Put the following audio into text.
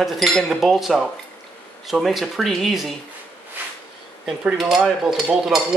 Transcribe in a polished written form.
Have to take any of the bolts out. So it makes it pretty easy and pretty reliable to bolt it up.